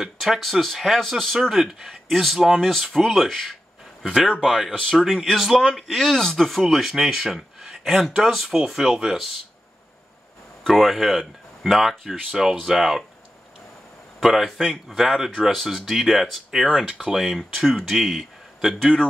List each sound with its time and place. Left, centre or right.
0.0 s a man's voice: centre
4.8 s a man's voice: centre
10.6 s a man's voice: centre
14.2 s a man's voice: centre